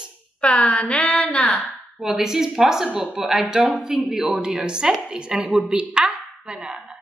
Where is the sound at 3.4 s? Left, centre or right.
Centre.